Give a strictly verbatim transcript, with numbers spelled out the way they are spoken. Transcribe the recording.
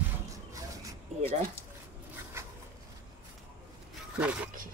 ये रहा, ये देखिए।